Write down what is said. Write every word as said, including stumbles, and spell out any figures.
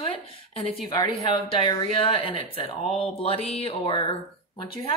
it. And if you've already have diarrhea and it's at all bloody, or once you have